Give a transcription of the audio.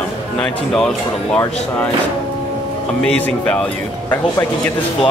$19 for the large size. Amazing value. I hope I can get this vlog.